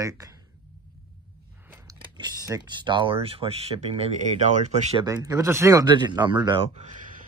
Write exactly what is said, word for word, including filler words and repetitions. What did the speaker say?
Like six dollars plus shipping, maybe eight dollars plus shipping. If it's a single digit number though.